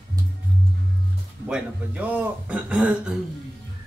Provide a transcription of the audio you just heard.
Bueno, pues yo.